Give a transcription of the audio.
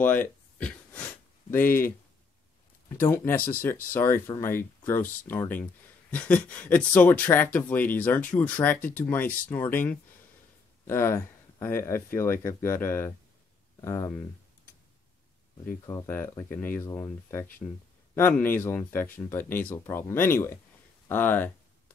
But they don't necessarily... Sorry for my gross snorting. It's so attractive, ladies. Aren't you attracted to my snorting? I feel like I've got a, what do you call that? Like a nasal infection. Not a nasal infection, but nasal problem. Anyway,